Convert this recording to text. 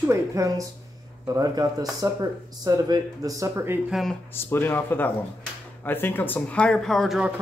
Two 8 pins, but I've got this separate set of 8, this separate 8 pin splitting off of that one. I think on some higher power draw